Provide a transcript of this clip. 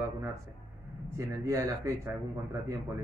Vacunarse. Si en el día de la fecha algún contratiempo le